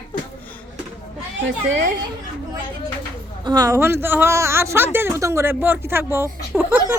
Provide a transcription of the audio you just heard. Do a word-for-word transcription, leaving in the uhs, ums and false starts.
হয়েছে। হ্যাঁ, ওখানে তো হ্যাঁ, আর সব দিয়ে দেবো তোমার, বোর কি থাকবো।